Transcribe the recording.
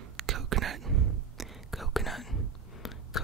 Coconut, coconut.